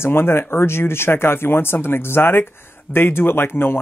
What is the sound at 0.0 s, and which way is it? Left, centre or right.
Speech, left.